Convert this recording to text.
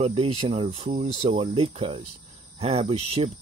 Traditional foods or liquors have shifted.